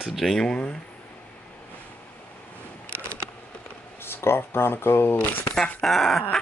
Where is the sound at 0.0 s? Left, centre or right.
Centre.